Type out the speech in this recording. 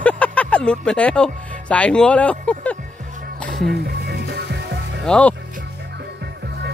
หลุดไปแล้ว ส่ายหัวแล้ว เอา